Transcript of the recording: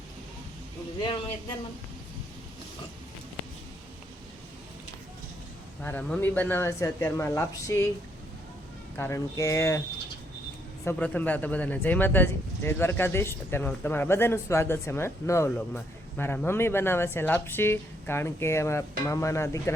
વેણું એકદમ. મારા મમ્મી બનાવે છે અત્યારમાં લાપસી, કારણ કે સૌપ્રથમ પહેલાં તો બધાને જય માતાજી, જય દ્વારકાધીશ. અત્યારમાં તમારા બધાનું સ્વાગત છે મારા નવા વ્લોગમાં. મારા મમ્મી બનાવે છે લાપસી, કારણ કે અમારા મામાના દીકરા.